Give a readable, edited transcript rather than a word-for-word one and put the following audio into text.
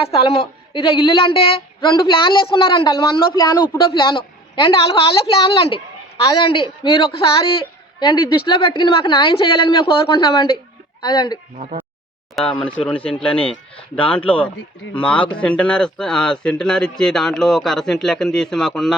స్థలము ఇది ఇల్లులు అంటే 2 ప్లాన్లు వేసుకున్నారండి వాళ్ళు. మొన్నో ప్లాను, ఇప్పుడో ప్లాను అండి. వాళ్ళకి వాళ్ళే ప్లాన్లు అండి. అదండి, మీరు ఒకసారి ఏంటి దృష్టిలో పెట్టుకుని మాకు న్యాయం చేయాలని మేము కోరుకుంటున్నామండి. అదండి. మనిషి 2 సెంట్లని దాంట్లో మాకు సెంటున్నర ఇచ్చి దాంట్లో ఒక అర సెంటు లెక్కన తీసి మాకున్న.